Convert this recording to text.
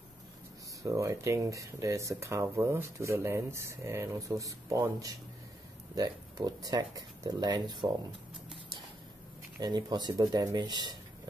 So I think there's a cover to the lens and also sponge that protect the lens from any possible damage.